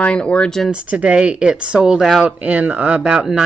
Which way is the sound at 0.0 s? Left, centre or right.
Left.